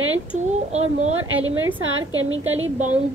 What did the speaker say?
When two or more elements are chemically bounded.